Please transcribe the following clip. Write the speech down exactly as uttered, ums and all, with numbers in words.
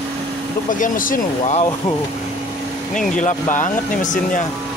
Untuk bagian mesin, wow, ini gilap banget nih mesinnya.